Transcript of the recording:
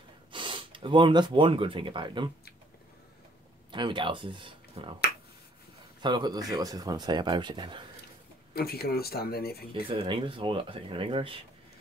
That's one good thing about them. Anything else is, you know. So look at this, what's this one say about it then? If you can understand anything. Is it in English? All that in English.